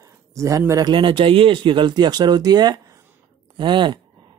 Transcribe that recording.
जहन में रख लेना चाहिए, इसकी गलती अक्सर होती है।